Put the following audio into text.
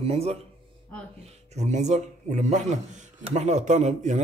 المنظر. آه كده. شوف المنظر. ولما إحنا قطعنا يعني.